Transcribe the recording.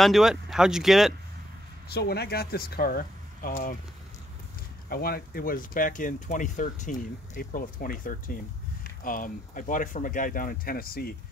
Done to it? How'd you get it? So when I got this car, it was back in 2013, April of 2013. I bought it from a guy down in Tennessee.